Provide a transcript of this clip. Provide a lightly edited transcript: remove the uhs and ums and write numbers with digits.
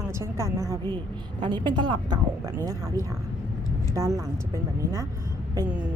เช่นกันนะคะพี่อันนี้เป็นตลับเก่าแบบนี้นะคะพี่ค่ะ ด้านหลังจะเป็นแบบนี้นะ เป็น